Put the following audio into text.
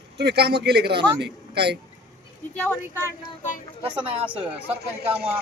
तुम्ही कामं केले का राणांनी काय? तिच्यावर काढणं काय नको. तसं नाही, असं सरकारी काम.